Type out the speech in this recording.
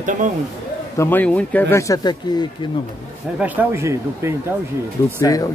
Tamanho único. Tamanho único, é, veste até que número? É, veste até o G, do P até o G. Do P ao